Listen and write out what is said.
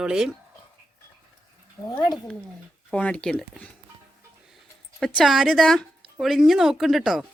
Phone അടിക്കുന്നുണ്ട്. അപ്പൊ ചാരുതാ ഒളിഞ്ഞു നോക്കുന്നുണ്ട് കേട്ടോ.